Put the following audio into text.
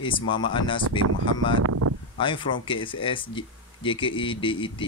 Is Muhammad Anas bin Muhammad. I'm from KSS JKE DET.